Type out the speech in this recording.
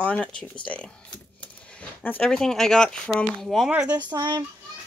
On Tuesday. That's everything I got from Walmart this time.